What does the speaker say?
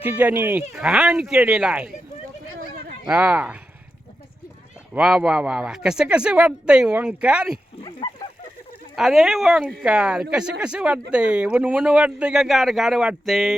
ज्यांनी खान केलेला आहे. हा, वा वा वा वा. कसं कसं वाटतंय ओंकार? अरे ओंकार, कसं कसं वाटतंय? ऊन ऊन वाटतंय का गार गार वाटतंय?